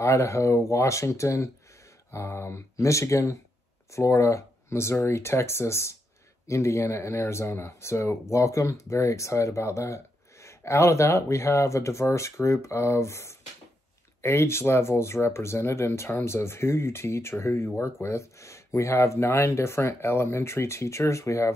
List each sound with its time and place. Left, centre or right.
0.0 s speech: left